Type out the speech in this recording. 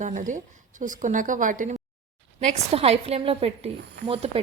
అన్నది చూసుకున్నాక వాటిని next high ఫ్లేమ్లో పెట్టి మూత పెట్టి.